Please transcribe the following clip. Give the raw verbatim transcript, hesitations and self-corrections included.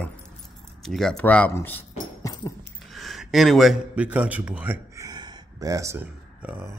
You got problems. Anyway, Big Country Boy, Bassin. Uh,